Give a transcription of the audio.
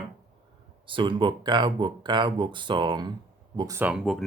0บวก9บวก9บวก2บวก2บวก